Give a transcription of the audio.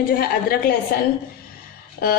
जो है अदरक लहसुन।